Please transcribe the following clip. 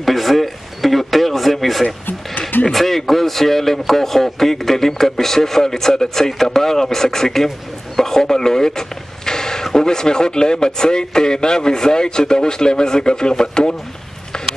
בזה ביותר זה מזה. עצי אגוז שהיה להם קור חורפי גדלים כאן בשפע לצד עצי תמר המשגשגים בחום הלוהט, ובסמיכות להם עצי תאנה וזית שדרוש להם מזג אוויר מתון.